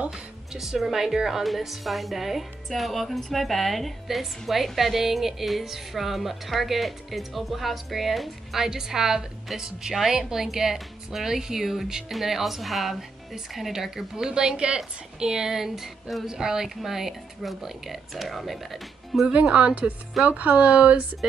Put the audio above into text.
Just a reminder on this fine day. So welcome to my bed. This white bedding is from Target. It's Opalhouse brand. I just have this giant blanket. It's literally huge. And then I also have this kind of darker blue blanket, and those are like my throw blankets that are on my bed. Moving on to throw pillows.